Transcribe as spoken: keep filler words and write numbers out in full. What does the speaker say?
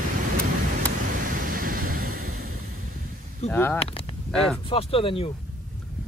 Too good. Đó. Uh, faster than you.